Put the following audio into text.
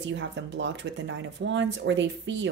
You have them blocked with the Nine of Wands, or they feel.